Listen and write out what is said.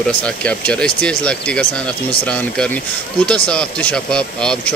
کوٚرُس اکھ کیپچر۔ أسۍ تہِ ٲسۍ لۄکٹہِ گژھان اَتھ منٛز سرٛان کرنہِ۔ کوٗتاہ صاف تہٕ شفاف آب چھُ۔